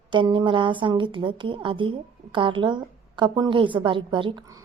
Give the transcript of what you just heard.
त्यांनी मला सांगितलं की आधी कारलं कापून घ्यायचं बारीक बारीक.